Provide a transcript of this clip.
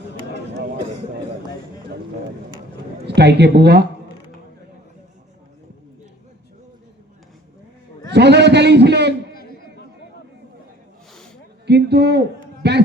স্ট্রাইকে বুয়া। সজোরে চালিয়েছিলেন, কিন্তু।